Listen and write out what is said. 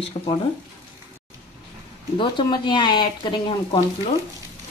का पाउडर, 2 चम्मच यहाँ ऐड करेंगे हम कॉर्नफ्लोर।